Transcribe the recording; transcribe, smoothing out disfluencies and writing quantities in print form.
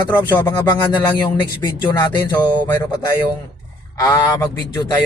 Trop, so abang-abangan na lang yung next video natin. So mayroon pa tayong mag-video tayo.